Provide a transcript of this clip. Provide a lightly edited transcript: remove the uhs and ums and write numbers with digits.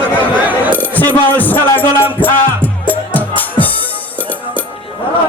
সেবা শালা গোলাম খা।